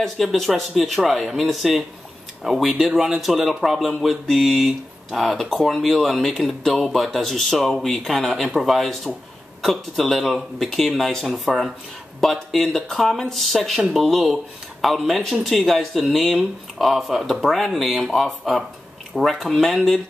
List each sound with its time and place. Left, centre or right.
0.0 s speech: centre